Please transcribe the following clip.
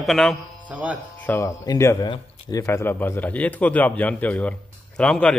आपका नाम? सवाद। सवाद, इंडिया से है ये, फैसलाबाद से। ये इसको तो आप जानते हो यार। सलाम कर।